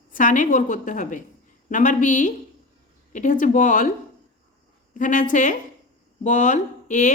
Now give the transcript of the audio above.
সানে গোল করতে হবে। নাম্বার বি, এটা হচ্ছে বল, এখানে আছে বল। এ।